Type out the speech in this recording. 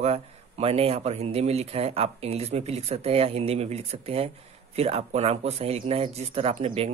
मैंने यहाँ पर हिंदी में लिखा है, आप इंग्लिश में भी लिख सकते हैं या हिंदी में भी लिख सकते हैं। फिर आपको नाम को सही लिखना है जिस तरह आपने बैंक।